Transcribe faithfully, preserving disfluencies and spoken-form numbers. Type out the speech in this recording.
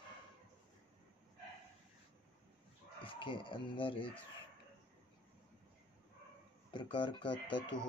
इसके अंदर एक प्रकार का तत्व।